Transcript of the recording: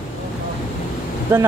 Ito na.